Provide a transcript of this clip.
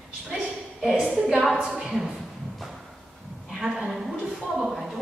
Sprich, er ist begabt zu kämpfen. Er hat eine gute Vorbereitung.